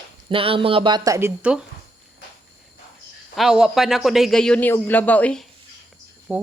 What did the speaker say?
Na ang mga bata didto. Ah, wa pa nako dahi gayon ni og labaw eh.